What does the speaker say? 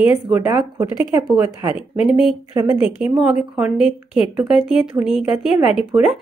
Layers ගොඩාක් කොටට කැපුවොත් හරි. මෙන්න මේ ක්‍රම දෙකෙන්ම ඔයාගේ කොණ්ඩේ කෙට්ටු ගතිය, තුනී ගතිය වැඩිපුර.